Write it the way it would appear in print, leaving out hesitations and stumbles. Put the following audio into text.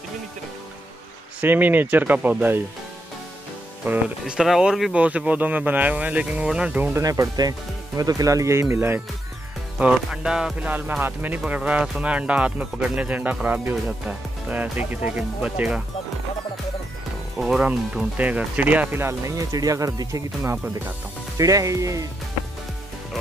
Semi nature का पौधा है ये। और इस तरह और भी बहुत से पौधों में बनाए हुए हैं, लेकिन वो ना ढूंढने पड़ते हैं। हमें तो फ़िलहाल यही मिला है। और अंडा फ़िलहाल मैं हाथ में नहीं पकड़ रहा, सुना है अंडा हाथ में पकड़ने से अंडा ख़राब भी हो जाता है, तो ऐसे ही किसी के बच्चे का। तो और हम ढूंढते हैं, अगर चिड़िया फ़िलहाल नहीं है, चिड़िया अगर दिखेगी तो मैं आपको दिखाता हूँ। चिड़िया है ये।